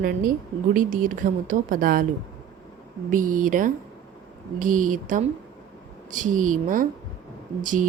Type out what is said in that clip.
చూడండి, గుడి దీర్ఘముతో పదాలు: బీర, గీతం, చీమ, జీ.